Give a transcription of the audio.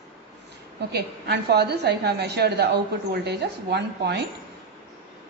Okay, and for this I have measured the output voltage as 1.